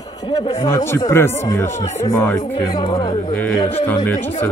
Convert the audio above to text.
Znači, presmiješni su, majke moje, e, šta neće se.